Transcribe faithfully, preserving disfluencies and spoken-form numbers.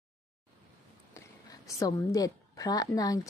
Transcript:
สมเด็จพระนาง